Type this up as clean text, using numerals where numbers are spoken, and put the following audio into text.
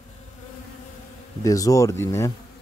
Dezordine.